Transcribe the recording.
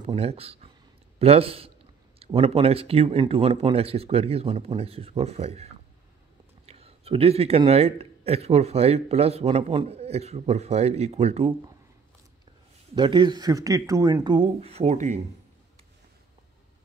Upon x plus 1 upon x cube into 1 upon x square gives 1 upon x power 5. So this we can write x power 5 plus 1 upon x power 5 equal to, that is 52 into 14.